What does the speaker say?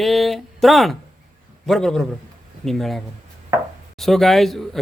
બે, ત્રણ. બરોબર બરોબર, નહીં મેળા. So guys.